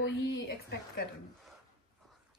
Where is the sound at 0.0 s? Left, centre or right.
Left.